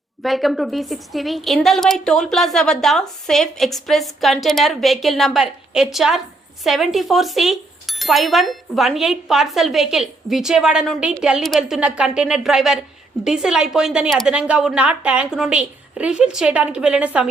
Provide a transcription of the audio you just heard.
Welcome to D6 TV. Indalwai toll plaza వద్ద safe express container vehicle number HR 74C 5118 parcel vehicle Vijayawada నుండి ఢిల్లీ వెళ్తున్న container driver diesel అయిపోయిందని అదనంగా ఉన్న tank నుండి రీఫిల్ చేయడానికి వెళ్లిన సమయం.